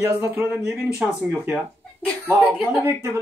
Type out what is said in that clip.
Yazda Tura'da niye benim şansım yok ya? La ablanı bekle.